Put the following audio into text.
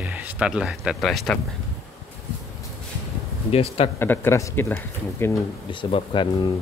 Start lah, kita try start. Dia start ada keras sikit lah, mungkin disebabkan.